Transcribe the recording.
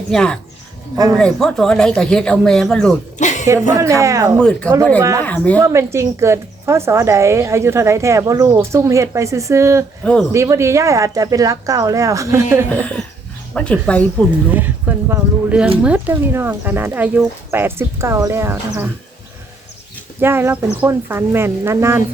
ยากเอาได้พอสอใดก็เฮ็ดเอาแม่มันหลุด เฮ็ดมาแล้ว มืดก็บ่ได้มาแม่ ว่าเป็นจริงเกิดพศใดอายุเท่าใดแท้บ่รู้ซุ่มเฮ็ดไปซื่อ เออ ๆดีบ่ดียายอาจจะเป็นรักเก่าแล้ว มันสิไปพุ่นอยู่ เพิ่นเว้ารู้เรื่องหมดเด้อพี่น้องขนาดอายุ89แล้วนะคะยายเราเป็นคนฝันแม่นนานๆ